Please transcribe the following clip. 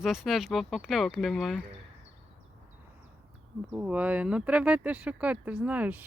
Заснеш, бо покльовок немає. Буває. Ну, треба йти шукати, ти ж знаєш.